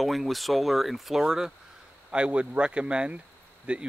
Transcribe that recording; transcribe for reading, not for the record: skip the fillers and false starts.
Going with solar in Florida, I would recommend that you